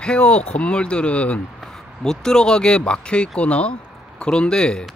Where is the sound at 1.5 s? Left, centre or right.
Centre.